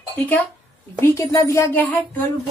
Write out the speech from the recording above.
ठीक है, बी कितना दिया गया है? 12।